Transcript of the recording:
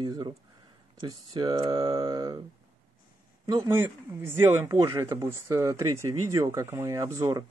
То есть, ну, мы сделаем позже, это будет третье видео, как мы обзор.